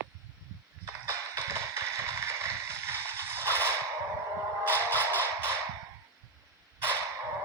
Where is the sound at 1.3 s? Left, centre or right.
Right.